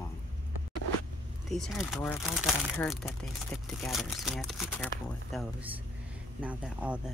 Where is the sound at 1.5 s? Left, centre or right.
Centre.